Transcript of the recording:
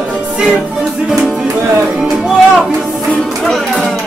Sempre presente, um ópio sempre.